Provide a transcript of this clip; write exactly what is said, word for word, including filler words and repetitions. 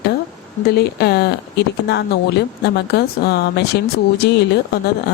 ഇതിൽ ഇരിക്കുന്ന ആ നൂല് നമുക്ക് മെഷീൻ സൂചിയിൽ ഒന്ന്.